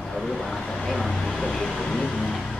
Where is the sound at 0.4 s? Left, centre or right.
Centre.